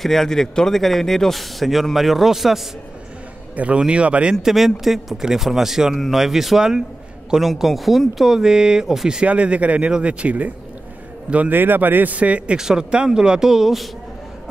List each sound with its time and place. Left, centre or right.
0.0 s speech: centre
3.5 s speech: right
4.4 s speech: centre
9.2 s speech: right
11.5 s a man's voice: right
12.5 s speech: centre